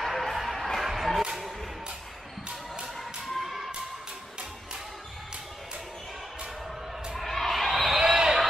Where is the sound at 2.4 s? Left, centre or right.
Right.